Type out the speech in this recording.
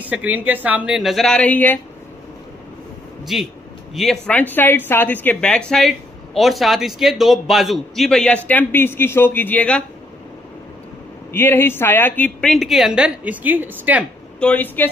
Screen के सामने नजर आ रही है जी। ये फ्रंट साइड, साथ इसके बैक साइड और साथ इसके दो बाजू। जी भैया स्टैंप भी इसकी शो कीजिएगा। ये रही साया की प्रिंट के अंदर इसकी स्टैंप। तो इसके।